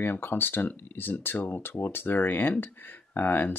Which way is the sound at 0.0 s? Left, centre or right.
Left.